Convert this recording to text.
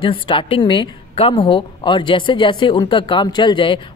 Starting में कम हो और जैसे जैसे उनका काम चल जाए।